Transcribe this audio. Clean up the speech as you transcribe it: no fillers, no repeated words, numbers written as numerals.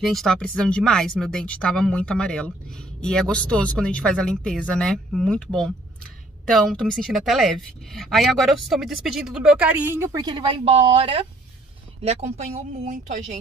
Gente, tava precisando demais, meu dente tava muito amarelo. E é gostoso quando a gente faz a limpeza, né? Muito bom. Então, tô me sentindo até leve. Aí agora eu estou me despedindo do meu carinho, porque ele vai embora. Ele acompanhou muito a gente.